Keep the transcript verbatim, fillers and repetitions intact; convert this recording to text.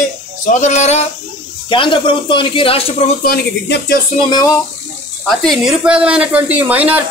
సోదరులారా, కేంద్ర ప్రభుత్వానికి రాష్ట్ర ప్రభుత్వానికి విజ్ఞప్తి చేస్తున్నాం. మేము అతి నిరుపేదమైనటువంటి మైనారిటీ.